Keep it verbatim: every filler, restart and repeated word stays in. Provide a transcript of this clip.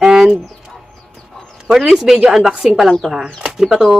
And for this video, unboxing pa lang to ha. Di pa to.